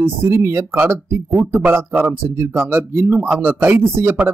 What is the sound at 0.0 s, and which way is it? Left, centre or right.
Speech, right.